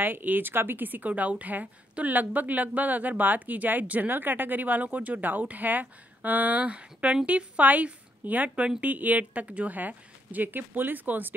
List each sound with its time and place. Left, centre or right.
0.0 s a woman's voice: right